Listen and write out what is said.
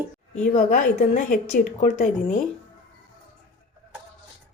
ಇವಾಗ ಇದನ್ನು ಹೆಚ್ಚಿ ಇಟ್ಕೊಳ್ತಾ ಇದ್ದೀನಿ.